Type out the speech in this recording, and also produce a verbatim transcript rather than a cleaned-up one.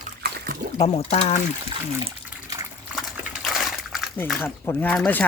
ปลาหมอตาลนี่ นี่ครับ ผลงานเมื่อเช้า